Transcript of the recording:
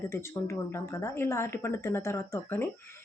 తెచ్చుకుంటూ ఉంటాం కదా. ఇలా అరటిపండు తిన్న తర్వాత తొక్కని.